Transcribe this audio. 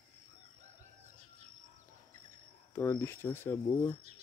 Então, uma distância boa.